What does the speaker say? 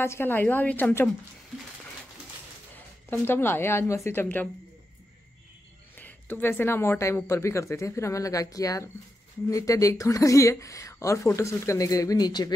आज क्या लाए हो आप? ये चमचम चमचम लाए आज मस्ती चमचम। तो वैसे ना हम और टाइम ऊपर भी करते थे, फिर हमें लगा कि यार नित्या देख थोड़ा रही है और फोटो शूट करने के लिए भी नीचे पे।